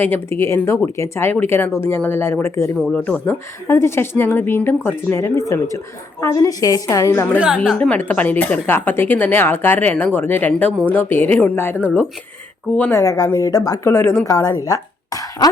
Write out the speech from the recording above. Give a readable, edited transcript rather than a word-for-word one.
കഴിഞ്ഞപ്പോഴത്തേക്ക് എന്തോ കുടിക്കാൻ, ചായ കുടിക്കാനാന്ന് തോന്നുന്നു, ഞങ്ങളെല്ലാവരും കൂടെ കയറി മുകളിലോട്ട് വന്നു. അതിനുശേഷം ഞങ്ങൾ വീണ്ടും കുറച്ച് നേരം വിശ്രമിച്ചു. അതിനുശേഷമാണ് നമ്മൾ വീണ്ടും അടുത്ത പണിയിലേക്ക് കിടക്കുക. അപ്പോഴത്തേക്കും തന്നെ ആൾക്കാരുടെ എണ്ണം കുറഞ്ഞു, രണ്ടോ മൂന്നോ പേരേ ഉണ്ടായിരുന്നുള്ളൂ കൂവ നേരാക്കാൻ വേണ്ടിയിട്ട്. ബാക്കിയുള്ളവരൊന്നും കാണാനില്ല.